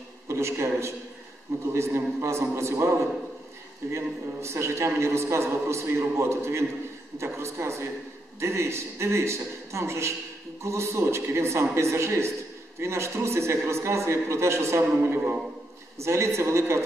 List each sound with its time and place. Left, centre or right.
0.3 s a man's voice: right